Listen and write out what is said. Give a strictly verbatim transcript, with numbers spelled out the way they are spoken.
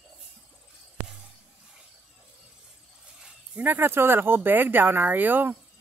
You're not gonna throw that whole bag down, are you?